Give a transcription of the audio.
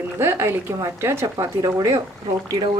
അതിലേക്ക് മാറ്റുക. ചപ്പാത്തിയുടെ കൂടെയോ റോട്ടിയുടെ കൂടെയോ.